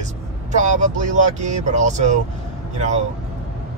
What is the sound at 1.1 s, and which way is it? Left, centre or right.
Speech, right.